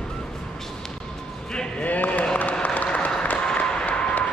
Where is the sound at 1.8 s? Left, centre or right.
Left.